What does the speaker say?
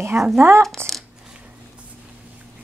We have that.